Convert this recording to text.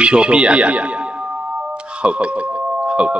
ဖျော်ပစ်ရ။ ဟုတ်တယ်၊ ဟုတ်တ